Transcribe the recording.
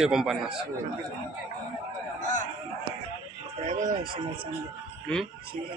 49. हम्म?